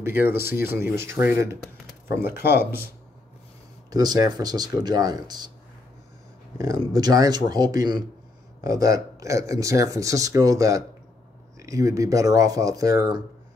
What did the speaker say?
Beginning of the season, he was traded from the Cubs to the San Francisco Giants. And the Giants were hoping that in San Francisco that he would be better off out there.